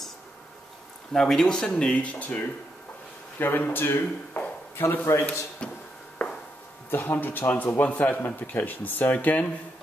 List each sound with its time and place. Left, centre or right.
1.1 s speech: centre; by 2.4 s left
3.3 s a man's voice: left
5.6 s a sound: centre
6.9 s a man's voice: left